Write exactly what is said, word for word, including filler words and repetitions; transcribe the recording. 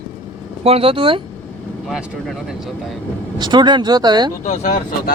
કોણ જોતું હોય? મારા સ્ટુડન્ટ હોતે ને જોતા હોય. સ્ટુડન્ટ જોતા હોય એમ? તું તો સર છો.